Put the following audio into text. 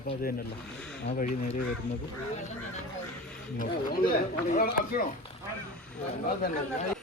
അപ്പോൾ അത് തന്നെയല്ല, ആ വഴി നേരെ വരുന്നത് ഇങ്ങോട്ട്.